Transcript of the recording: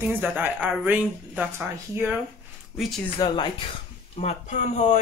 Things that I arranged that are here, which is like my palm oil.